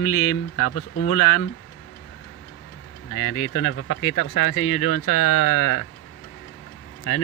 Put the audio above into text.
Tapos umulan. Ayan, dito napapakita ko sana sa inyo doon sa ano.